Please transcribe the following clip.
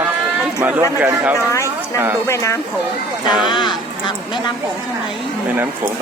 มาร่วมกันครับ น้อยนั่งดูแม่น้ำโขง จ้า แม่น้ำโขงใช่ไหม แม่น้ำโขง。